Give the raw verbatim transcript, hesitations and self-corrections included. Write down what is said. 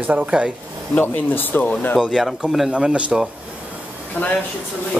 Is that okay? Not in the store, no. Well, yeah, I'm coming in. I'm in the store. Can I ask you to leave?